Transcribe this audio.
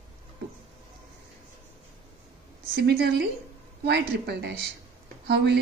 2. Similarly, y triple dash. How will